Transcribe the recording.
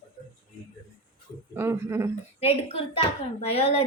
ಹ್ಞೂ ಹ್ಞೂ. ರೆಡ್ ಕುರ್ತಾ ಹಾಕೊಂಡು ಬಯಾಲಜಿ.